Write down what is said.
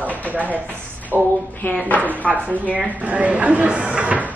Because I had old pants and tops in here. All right, I'm just